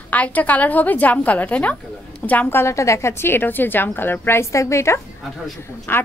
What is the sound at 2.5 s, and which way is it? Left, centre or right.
A woman's voice, left.